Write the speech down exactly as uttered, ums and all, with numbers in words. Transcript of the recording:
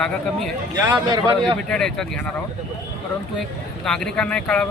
जागा कमी आहे, लिमिटेड याच्यात घेणार आहोत, परंतु एक नागरिकांना एक कळावं.